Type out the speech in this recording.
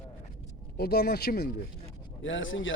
O dana kimindir? Gəlsin.